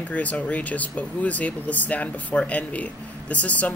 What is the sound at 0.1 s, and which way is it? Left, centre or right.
Speech, centre.